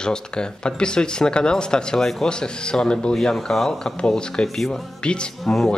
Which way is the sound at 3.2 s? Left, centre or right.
Centre.